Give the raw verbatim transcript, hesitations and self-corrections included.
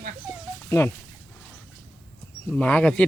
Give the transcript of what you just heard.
นั่น หมากับที่